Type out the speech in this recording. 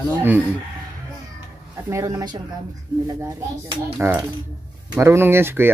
At meron naman siyang gamit, nilagari. Ah. Marunong yan si Kuya.